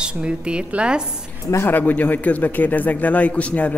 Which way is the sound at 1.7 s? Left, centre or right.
Left.